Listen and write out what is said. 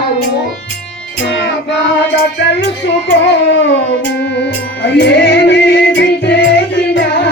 మా బాధ తెలుసుకోవు. ఏ వీధికేగినా.